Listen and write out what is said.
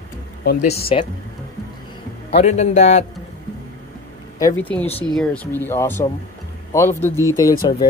on this set. Other than that, everything you see here is really awesome. All of the details are very